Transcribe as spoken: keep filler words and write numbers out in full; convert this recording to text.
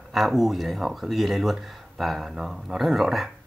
a u gì đấy, họ cứ ghi đây luôn và nó nó rất là rõ ràng.